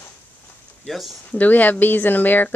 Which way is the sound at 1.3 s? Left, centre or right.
Left.